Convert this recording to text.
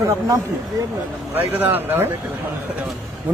আপনার নাম কি? ভাই, একটু দাঁড়ান, দাঁড়ান।